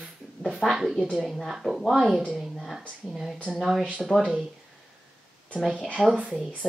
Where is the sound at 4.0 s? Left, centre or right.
Centre.